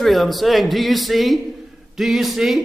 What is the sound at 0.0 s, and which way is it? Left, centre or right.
A man's voice, centre.